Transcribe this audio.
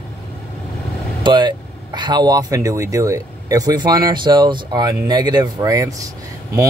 But how often do we do it? If we find ourselves on negative rants more